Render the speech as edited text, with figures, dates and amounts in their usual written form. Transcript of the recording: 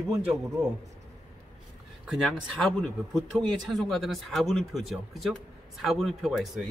기본적으로 그냥 4분음표, 보통의 찬송가들은 4분음표죠. 그죠? 4분음표가 있어요.